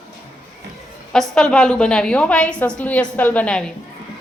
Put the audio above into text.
અસ્તલ ભાલું બનાવ્યું હો ભાઈ, સસલું અસ્તલ બનાવ્યું.